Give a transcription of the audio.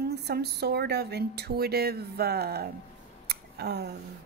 Some sort of intuitive